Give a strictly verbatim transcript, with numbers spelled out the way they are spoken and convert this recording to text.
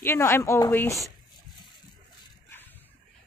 You know, I'm always